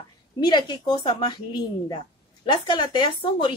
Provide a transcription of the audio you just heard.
Mira qué cosa más linda. Las calateas son originales.